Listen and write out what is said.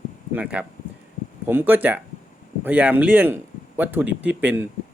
นะครับ ผมก็จะ พยายามเลี่ยงวัตถุดิบที่เป็น